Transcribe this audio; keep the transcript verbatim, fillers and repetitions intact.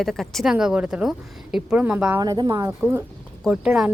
అయితే ఖచ్చితంగా కొడతాడు. ఇప్పుడు మా బావనైతే మాకు కొట్టడానికి.